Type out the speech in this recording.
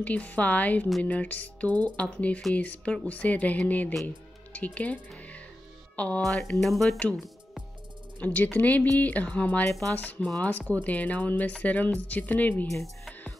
25 minutes तो अपने face पर उसे रहने दें, ठीक है। और नंबर 2, जितने भी हमारे पास मास्क होते हैं ना, उनमें सीरम्स जितने भी हैं।